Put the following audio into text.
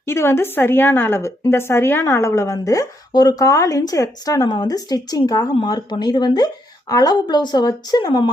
இது வந்து சரியான அளவு. இந்த சரியான அளவில் வந்து ஒரு 1/4 இன்ச் எக்ஸ்ட்ரா நம்ம வந்து ஸ்டிச்சிங்காக மார்க் பண்ணணும். இது வந்து அளவு ப்ளவுஸை வச்சு நம்ம